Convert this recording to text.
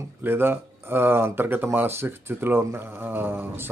లేదా అంతర్గత మానసిక స్థితిలో ఉన్న.